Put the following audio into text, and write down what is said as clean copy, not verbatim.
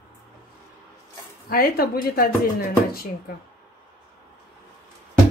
А это будет отдельная начинка.